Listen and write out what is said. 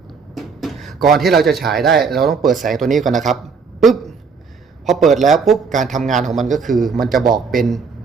ก่อนที่เราจะฉายได้เราต้องเปิดแสงตัวนี้ก่อนนะครับปุ๊บ พอเปิดแล้วปุ๊บการทำงานของมันก็คือ มันจะบอกเป็น